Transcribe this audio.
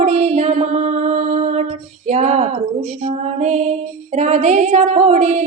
फोडीला माठ, या कृष्णाने राधेचा फोडीला.